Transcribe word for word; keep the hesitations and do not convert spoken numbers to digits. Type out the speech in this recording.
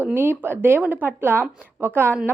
నీ దేవుని పట్ల ఒక.